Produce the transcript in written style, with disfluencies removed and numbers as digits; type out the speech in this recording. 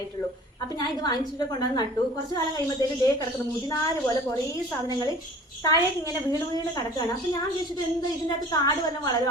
ആയിട്ടുള്ളൂ. അപ്പൊ ഞാൻ ഇത് വാങ്ങിച്ചിട്ട് കൊണ്ടുവന്ന് നട്ടു. കുറച്ച് കാലം കഴിയുമ്പോഴത്തേക്ക് ഇതേ കിടക്കുന്നു മുടിനാര് പോലെ കുറേ സാധനങ്ങൾ താഴേക്ക് ഇങ്ങനെ വീണ് വീണ് കിടക്കുകയാണ്. അപ്പൊ ഞാൻ വിചാരിച്ചിട്ട് എന്ത് ഇതിന്റെ അകത്ത് കാട് വല്ലതും വളരും.